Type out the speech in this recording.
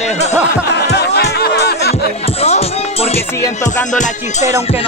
Porque siguen tocando la chistera aunque no.